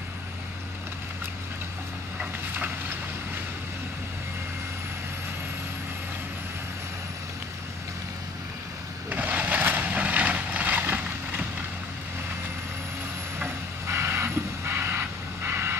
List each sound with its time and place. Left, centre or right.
9.1 s vehicle: right
13.8 s vehicle: right